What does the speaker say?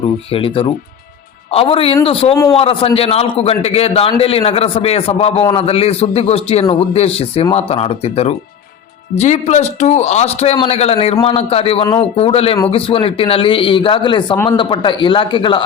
ಹೇಳಿದರು. ಅವರು ಇಂದು ಸೋಮವಾರ ಸಂಜೆ 4 ಗಂಟೆಗೆ ದಾಂಡೇಲಿ ನಗರಸಭೆಯ ಸಭಾಭವನದಲ್ಲಿ ಸುದ್ದಿಗೋಷ್ಠಿಯನ್ನು ಉದ್ದೇಶಿಸಿ ಮಾತನಾಡುತ್ತಿದ್ದರು. G+2 ಆಶ್ರಯ ಮನೆಗಳ ನಿರ್ಮಾಣ ಕಾರ್ಯವನ್ನು ಕೂಡಲೇ ಮುಗಿಸುವ ನಿಟ್ಟಿನಲ್ಲಿ ಈಗಾಗಲೇ ಸಂಬಂಧಪಟ್ಟ ಇಲಾಖೆಗಳ